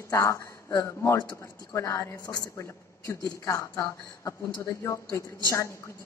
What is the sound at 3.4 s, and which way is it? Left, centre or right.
A woman's voice, left.